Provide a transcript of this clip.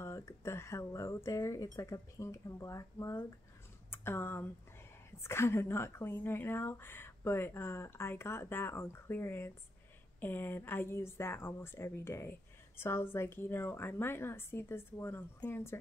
The Hello There, it's like a pink and black mug. It's kind of not clean right now, but I got that on clearance and I use that almost every day. So I was like, you know, I might not see this one on clearance or